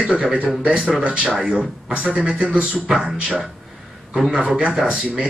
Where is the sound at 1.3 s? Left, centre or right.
Centre.